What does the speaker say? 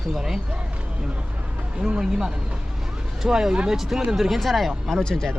같은 거네. 이런 건 2만 원이고. 좋아요. 이거 멸치 드문드문 들어 괜찮아요. 15,000원짜리도.